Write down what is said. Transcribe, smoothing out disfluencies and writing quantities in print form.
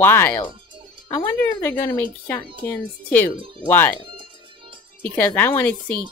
Wild. I wonder if they're going to make Shopkins 2 Wild. Because I want to see